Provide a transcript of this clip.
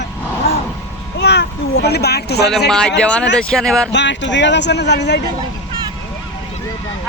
বলে মাছ দেওয়ানে দেশ কেন এবার? বাঁশ তো দেখা যাচ্ছে না জালি সাইডে।